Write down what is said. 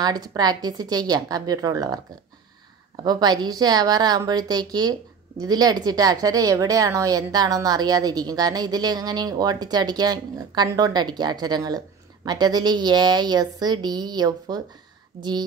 അടിച്ച് പ്രാക്ടീസ് ചെയ്യാം കമ്പ്യൂട്ടർ ഉള്ളവർക്ക്. അപ്പോൾ പരീക്ഷ ആവാറാകുമ്പോഴത്തേക്ക് ഇതിലടിച്ചിട്ട് അക്ഷരം എവിടെയാണോ എന്താണോ എന്ന് അറിയാതെ ഇരിക്കും. കാരണം ഇതിലെങ്ങനെ ഓട്ടിച്ചടിക്കാൻ കണ്ടുകൊണ്ടടിക്കുക അക്ഷരങ്ങൾ. മറ്റതിൽ A S D F G.